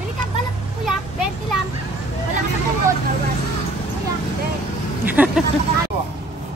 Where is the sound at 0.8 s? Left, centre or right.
Centre.